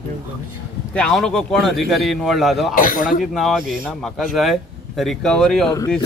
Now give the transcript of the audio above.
ते हांव नको कोण अधिकारी इनवॉल्ड आहा तो, हांव कोणाचीच नांवां घेयना. म्हाका जाय recovery of these.